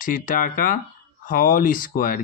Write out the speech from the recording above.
Theta का whole square.